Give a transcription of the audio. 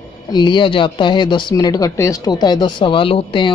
लिया जाता है। 10 मिनट का टेस्ट होता है, 10 सवाल होते हैं।